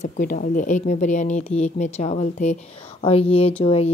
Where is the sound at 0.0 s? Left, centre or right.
Left.